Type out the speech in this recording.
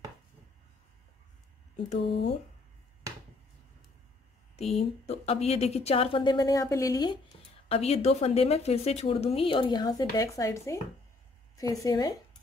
2 3। तो अब ये देखिए 4 फंदे मैंने यहाँ पे ले लिए। अब ये 2 फंदे मैं फिर से छोड़ दूंगी और यहाँ से बैक साइड से फिर से मैं